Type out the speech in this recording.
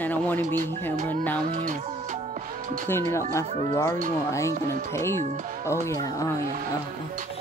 I don't want to be here, but now I'm here. I'm cleaning up my Ferrari. Well, I ain't gonna pay you. Oh yeah, oh yeah, oh.